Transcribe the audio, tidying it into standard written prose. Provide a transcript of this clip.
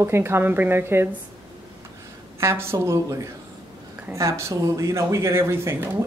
Can come and bring their kids? Absolutely. Okay. Absolutely. You know, we get everything.